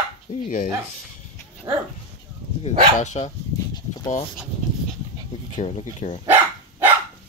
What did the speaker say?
Look at you guys. Look at Sasha. Paw. Look at Kira. Look at Kira.